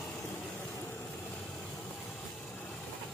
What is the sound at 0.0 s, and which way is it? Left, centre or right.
Vehicle, left.